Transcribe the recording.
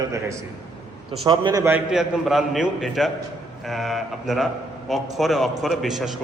দেখাইছি। তো সব মিলে বাইকটি একদম ব্র্যান্ড নিউ, এটা আপনারা অক্ষরে অক্ষরে বিশ্বাস।